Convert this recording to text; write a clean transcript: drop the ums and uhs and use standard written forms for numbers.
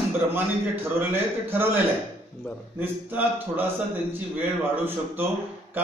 ब्रह्माने जे ठरवलेलं आहे ते ठरवलेलं आहे. नुसता थोडासा त्यांची वेळ वाढवू शकतो. का?